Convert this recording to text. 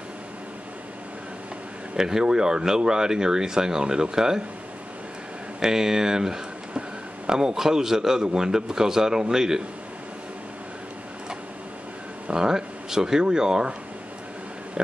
And here we are, no writing or anything on it, okay? And I'm going to close that other window because I don't need it. Alright, so here we are. And